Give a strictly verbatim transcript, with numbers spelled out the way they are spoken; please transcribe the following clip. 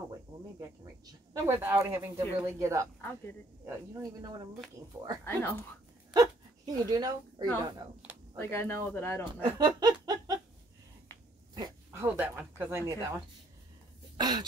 Oh, wait. Well, maybe I can reach without having to Here. really get up. I'll get it. Uh, you don't even know what I'm looking for. I know. You do know or you No. don't know? Like, I know that I don't know. Here, hold that one, because I need Okay. that one.